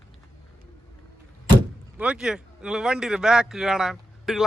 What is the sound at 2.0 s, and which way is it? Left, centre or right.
Speech, centre.